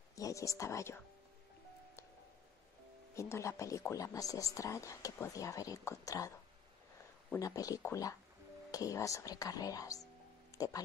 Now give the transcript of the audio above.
Y allí estaba yo, viendo la película más extraña que podía haber encontrado. Una película que iba sobre carreras de palomas.